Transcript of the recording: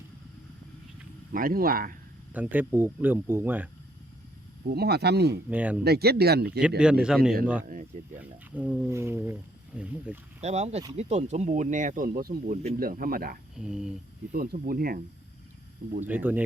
หมายถึงว่า ตั้งแต่ปลูก เริ่มปลูกมา ปลูกมาฮอดส่ำนี่ แม่น ได้ 7 เดือน 7 เดือนได้ส่ำนี่แม่นบ่ เออ 7 เดือนแล้ว เออ นี่มันก็ แต่ว่ามันก็สิมีต้นสมบูรณ์แน่ ต้นบ่สมบูรณ์เป็นเรื่องธรรมดา ที่ต้นสมบูรณ์แฮง สมบูรณ์แฮง ใส่ต้นใหญ่